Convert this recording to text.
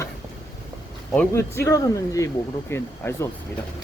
얼굴이 찌그러졌는지 뭐 그렇게 알 수 없습니다.